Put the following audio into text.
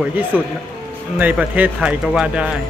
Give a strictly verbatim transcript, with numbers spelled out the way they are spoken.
วยที่สุด ในประเทศไทยก็ว่าได้